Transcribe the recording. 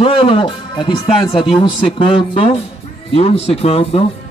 Solo la distanza di un secondo, di un secondo.